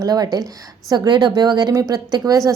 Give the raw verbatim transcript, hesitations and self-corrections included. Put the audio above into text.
वाटेल. सगळे डबे वगैरे मी प्रत्येक वेळेस.